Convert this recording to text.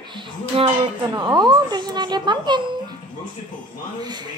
Now we're gonna, oh, there's another pumpkin.